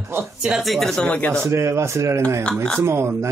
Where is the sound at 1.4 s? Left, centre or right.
Right.